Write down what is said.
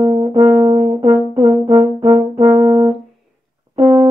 (no speech)